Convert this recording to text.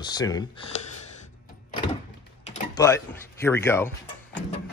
Soon. But here we go.